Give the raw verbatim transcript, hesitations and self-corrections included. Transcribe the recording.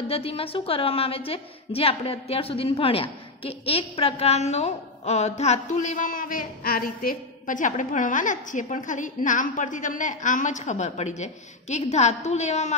પદ્ધતિમાં શું કરવામાં આવે છે? જે આપણે અત્યાર સુધી ભણ્યા કે એક પ્રકારનો ધાતુ લેવામાં આવે આ રીતે. પછી આપણે ભણવાના જ છીએ, પણ ખાલી નામ પરથી તમને આમ જ ખબર પડી જાય કે એક ધાતુ લેવામાં.